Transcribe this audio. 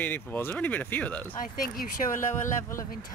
Meaningful ones. There's only been a few of those. I think you show a lower level of intelligence.